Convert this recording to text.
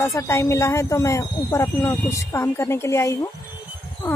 थोड़ा सा टाइम मिला है तो मैं ऊपर अपना कुछ काम करने के लिए आई हूँ।